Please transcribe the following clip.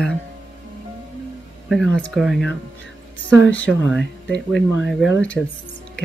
When I was growing up, so shy that when my relatives